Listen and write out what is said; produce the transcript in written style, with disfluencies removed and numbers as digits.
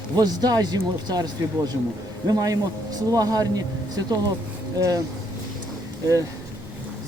Воздасть йому в Царстві Божому. Ми маємо слова гарні святого.